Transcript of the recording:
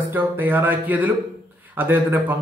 തയ്യാറാക്കിയതിലും അദ്ദേഹത്തിന്റെ പങ്ക്.